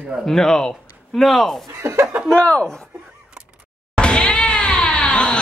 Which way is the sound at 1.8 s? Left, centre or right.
Right.